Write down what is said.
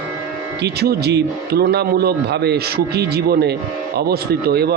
কিছু জীব তুলনামূলকভাবে সুখী জীবনে অবস্থিত এবং।